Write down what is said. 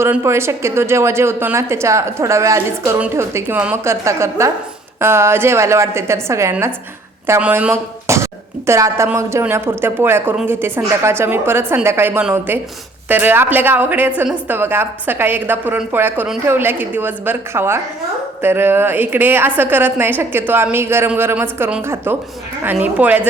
पुरणपोळी शक्यतो जेव्हा जेवतो ना त्याच्या थोडा वेळ आधीच करून ठेवते किंवा मग करता करता जेवायला वाटते तर सगळ्यांनाच. त्यामुळे मग तर आता मग जेवणापुरत्या पोळ्या करून घेते, संध्याकाळच्या मी परत संध्याकाळी बनवते. तर आपल्या गावाकडे असं नसतं बघा, सकाळी एकदा पुरणपोळ्या करून ठेवल्या की दिवसभर खावा. तर इकडे असं करत नाही, शक्यतो आम्ही गरम गरमच करून खातो आणि पोळ्या.